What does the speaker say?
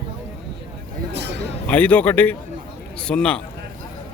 510.